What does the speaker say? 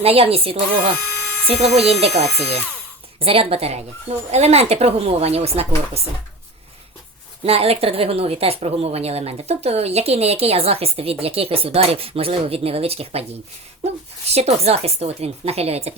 Наявність світлової індикації. Заряд батареї. Ну, елементи прогумовані ось на корпусі. На електродвигунові теж прогумовані елементи. Тобто, який не який, а захист від якихось ударів, можливо, від невеличких падінь. Ну, щиток захисту, от він нахиляється.